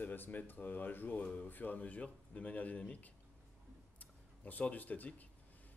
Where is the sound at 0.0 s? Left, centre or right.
Left.